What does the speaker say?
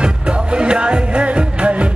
ก็ไม่อยากเห็นให้